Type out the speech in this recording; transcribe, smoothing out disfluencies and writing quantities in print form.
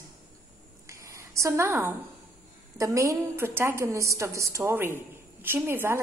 So now, the main protagonist of the story, Jimmy.